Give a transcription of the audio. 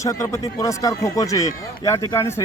छत्रपती पुरस्कार खो खोचे या ठिकाणी.